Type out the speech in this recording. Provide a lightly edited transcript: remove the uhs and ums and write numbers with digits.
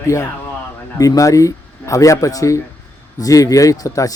રૂપિયા બીમારી આવ્યા પછી જે વ્યય થતા.